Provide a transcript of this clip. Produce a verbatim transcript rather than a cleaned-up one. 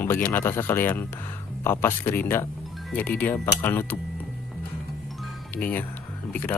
Bagian atasnya kalian papas gerinda, jadi dia bakal nutup ininya lebih ke dalam.